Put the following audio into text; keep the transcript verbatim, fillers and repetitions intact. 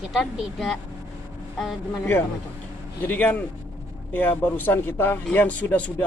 Kita tidak eh, gimana Ya. Bang Acong? Jadi kan ya barusan kita yang sudah-sudah.